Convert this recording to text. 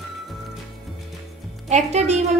একটা ডিম আমি